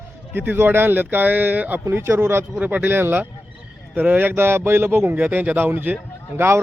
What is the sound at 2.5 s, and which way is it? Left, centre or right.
Speech, right.